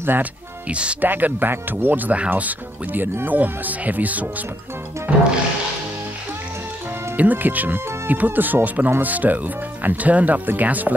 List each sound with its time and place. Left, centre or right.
0.0 s speech: right
0.7 s speech: centre
1.0 s speech: right
5.1 s music: right
7.2 s speech: right